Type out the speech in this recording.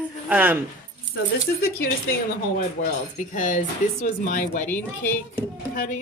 So this is the cutest thing in the whole wide world because this was my wedding cake cutting.